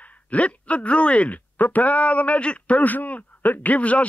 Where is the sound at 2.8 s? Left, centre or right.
Left.